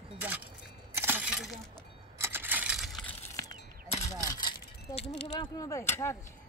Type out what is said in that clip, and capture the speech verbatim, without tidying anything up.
بزن. بزن. ترجمه که برم کنیم برای.